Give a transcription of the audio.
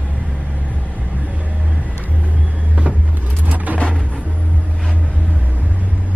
(no speech)